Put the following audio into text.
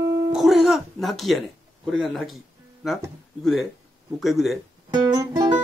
これが泣きやねん。これが泣き。な、いくで。もう一回いくで。